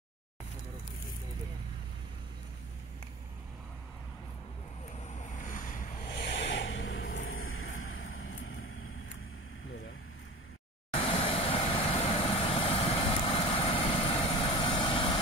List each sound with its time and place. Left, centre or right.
5.0 s boat: left
6.2 s a sound: left
10.9 s vehicle: left